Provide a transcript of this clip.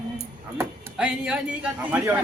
Ai ni kati.